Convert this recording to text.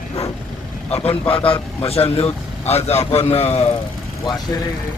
आपण पाहतात मशाल न्यूज. आज आपण वाशेरे.